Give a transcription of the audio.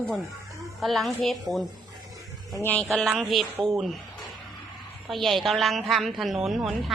พุ่นกำลังเทปูน พ่อใหญ่กำลังเทปูน พ่อใหญ่กำลังทำถนนหนทาง